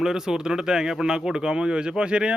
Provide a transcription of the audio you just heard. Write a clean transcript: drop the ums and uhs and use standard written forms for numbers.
നമ്മളൊരു സുഹൃത്തിനോട് തേങ്ങ പിണ്ണാക്ക് കൊടുക്കാമോ എന്ന് ചോദിച്ചപ്പോൾ ശരി.